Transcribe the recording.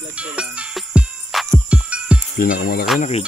Pinakamalaki nakita.